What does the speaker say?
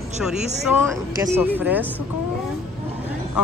Chorizo, queso fresco.